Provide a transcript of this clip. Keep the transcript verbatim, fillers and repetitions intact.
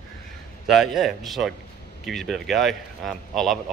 So yeah, just thought I'd give you a bit of a go. Um, I love it.